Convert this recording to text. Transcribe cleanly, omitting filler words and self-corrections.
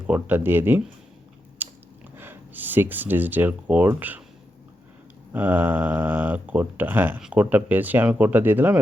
কোডটা দিয়ে দিই, 6 ডিজিটের কোড। কোডটা, হ্যাঁ, কোডটা পেয়েছি, আমি কোডটা দিয়ে দিলাম।